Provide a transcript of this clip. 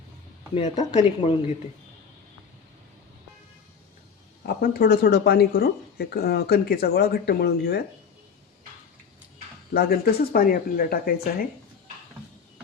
मी आता कणिक मळून घेते. आपण थोडं थोडं पाणी करून हे कणकेचा गोळा घट्ट मळून घेऊयात. लागेल तसंच पाणी आपल्याला टाकायचं आहे.